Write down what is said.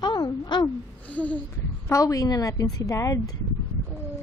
Oh. Pauwiin na natin si Dad.